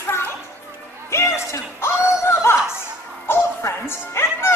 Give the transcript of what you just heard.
Right? Here's to all of us, old friends and new.